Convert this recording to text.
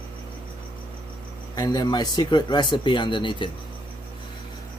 And then my secret recipe underneath it.